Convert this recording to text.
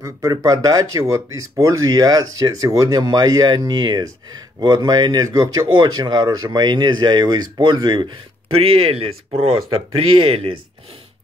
При подаче вот использую я сегодня майонез. Вот майонез Гёкче очень хороший майонез, я его использую. Прелесть просто, прелесть.